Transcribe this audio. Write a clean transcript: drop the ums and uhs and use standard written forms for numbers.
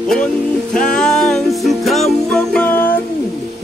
บนทางสู่คำว่ามัน